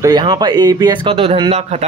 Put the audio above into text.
तो यहाँ पर APS का तो धंधा खत्म।